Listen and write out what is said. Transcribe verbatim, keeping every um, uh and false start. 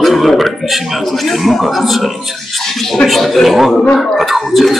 Выбрать для себя то, что ему кажется интересным, что лично для него подходит.